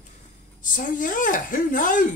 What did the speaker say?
So yeah, who knows?